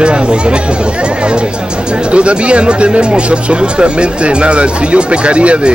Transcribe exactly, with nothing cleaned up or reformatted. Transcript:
Los derechos de los trabajadores. Todavía no tenemos absolutamente nada. Si yo pecaría de